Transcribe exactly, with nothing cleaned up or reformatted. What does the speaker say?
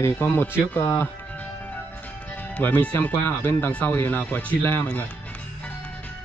Thì có một chiếc uh, vừa mình xem qua ở bên đằng sau thì là của Chila mọi người.